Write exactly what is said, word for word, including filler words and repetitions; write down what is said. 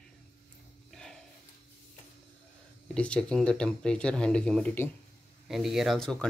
It is checking the temperature and humidity, and here also.